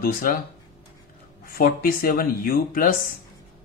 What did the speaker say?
दूसरा 47u plus।